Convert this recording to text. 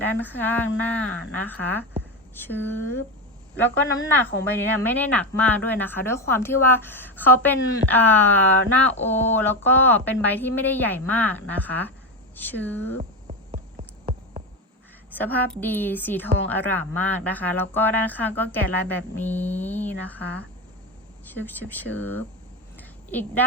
ด้านข้างหน้านะคะ ชึบแล้วก็น้ำหนักของใบนี้เนี่ยไม่ได้หนักมากด้วยนะคะ ด้วยความที่ว่าเขาเป็น หน้าโอ แล้วก็เป็นใบที่ไม่ได้ใหญ่มากนะคะชึบ สภาพดีสีทองอร่ามมากนะคะ แล้วก็ด้านข้างก็แกะลายแบบนี้นะคะ ชึบชึบชึบ อีกด้าน